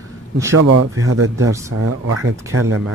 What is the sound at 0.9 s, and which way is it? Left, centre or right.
Speech, right.